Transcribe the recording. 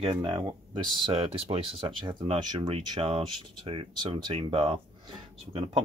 Again now, this displacer's actually had the nitrogen recharged to 17 bar. So we're going to pump.